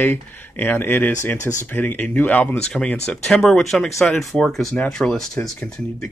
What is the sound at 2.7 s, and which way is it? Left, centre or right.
Speech, centre.